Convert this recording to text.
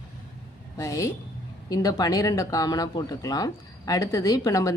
By இந்த 12 காமனாக போட்டுக்கலாம். அடுத்தது இப்போ நம்ம.